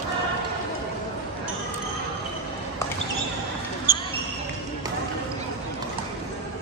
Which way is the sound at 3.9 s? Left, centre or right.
Centre.